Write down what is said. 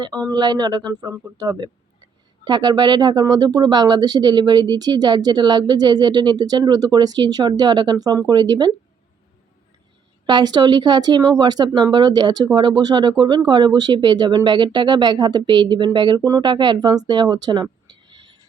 Online order confirm করতে হবে। ঢাকার বাইরে, ঢাকার মধ্যে পুরো বাংলাদেশে ডেলিভারি দিচ্ছি। যার যেটা লাগবে, যে যেটা নিতে চান, দ্রুত করে স্ক্রিনশট দিয়ে অর্ডার কনফার্ম করে দিবেন। প্রাইসটাও লেখা আছে, ইমো হোয়াটসঅ্যাপ নাম্বারও দেওয়া আছে। ঘরে বসে অর্ডার করবেন, ঘরে বসেই পেয়ে যাবেন। ব্যাগের টাকা ব্যাগ হাতে পেয়ে দিবেন। ব্যাগের কোনো টাকা অ্যাডভান্স নেওয়া হচ্ছে না।